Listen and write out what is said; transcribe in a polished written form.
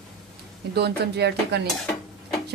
2 चमचे या ठिकाणी.